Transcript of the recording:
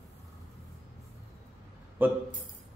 But